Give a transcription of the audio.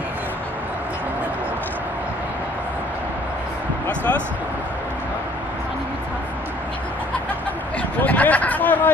Was das? So, die ersten zwei Reihen.